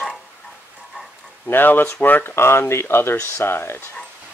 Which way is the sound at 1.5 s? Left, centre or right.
Left.